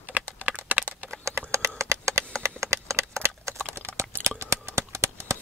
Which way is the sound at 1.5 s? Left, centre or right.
Right.